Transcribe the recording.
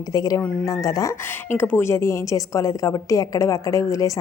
ఇంటి దగ్గరే ఉన్నాం కదా, ఇంకా పూజ అది ఏం చేసుకోలేదు కాబట్టి ఎక్కడే అక్కడే వదిలేసాను.